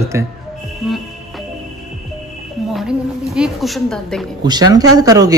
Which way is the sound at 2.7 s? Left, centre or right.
Centre.